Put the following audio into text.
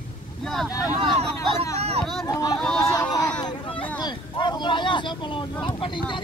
Ya. Siapa lawan? Apa ninja?